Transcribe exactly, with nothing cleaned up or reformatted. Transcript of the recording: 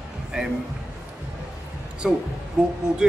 Um, so we'll, we'll do.